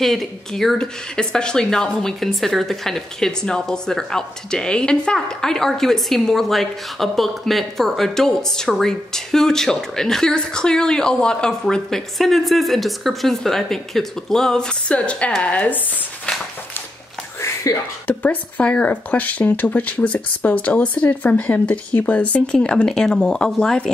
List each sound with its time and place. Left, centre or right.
0.0 s speech: centre
17.4 s a sound: left
18.0 s speech: centre